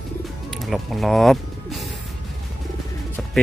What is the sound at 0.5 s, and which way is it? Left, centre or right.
Bird, centre.